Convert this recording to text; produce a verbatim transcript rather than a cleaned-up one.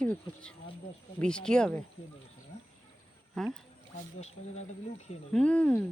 করছো? বৃষ্টি হবে। হ্যাঁ, হুম।